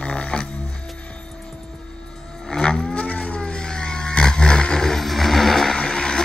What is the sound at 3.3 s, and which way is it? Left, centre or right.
Vehicle, centre.